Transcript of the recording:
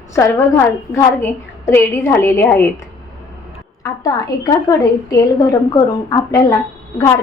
सर्व घारगे रेडी झालेले आहेत. आता एका कढईत तेल गरम करून आपल्याला.